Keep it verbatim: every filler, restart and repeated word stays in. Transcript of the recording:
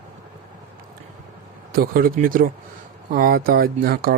તો ખેડૂત મિત્રો, આ હતા આજના કાળા.